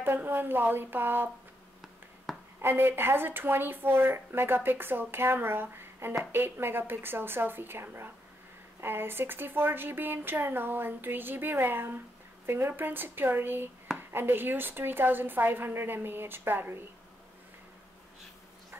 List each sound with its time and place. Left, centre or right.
0.0 s speech: right
2.3 s a sound: centre
2.6 s speech: right